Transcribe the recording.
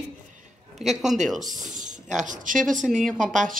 Fica com Deus. Ativa o sininho, compartilha.